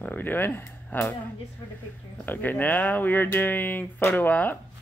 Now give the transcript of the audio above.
What are we doing? Oh. No, just for the picture. Okay, now we are doing photo op.